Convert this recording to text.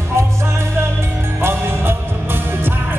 All signed up on the ultimate retirement.